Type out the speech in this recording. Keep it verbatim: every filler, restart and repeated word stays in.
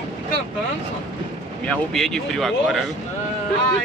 Cantando só. Me arrupiei de frio agora, viu?